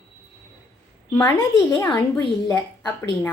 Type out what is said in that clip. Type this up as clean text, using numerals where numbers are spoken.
மனதிலே அன்பு இல்லை அப்படின்னா.